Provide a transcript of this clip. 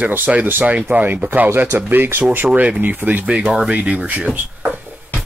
It'll say the same thing, because that's a big source of revenue for these big RV dealerships.